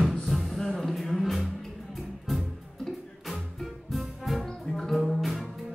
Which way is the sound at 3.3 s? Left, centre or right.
Centre.